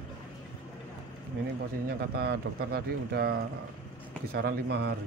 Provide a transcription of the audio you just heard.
Ini posisinya kata dokter tadi udah kisaran 5 hari.